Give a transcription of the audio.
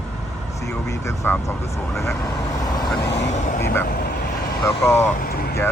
COV Gen 3 2.0 นะฮะ อันนี้ remap แล้วก็จูนแก๊ส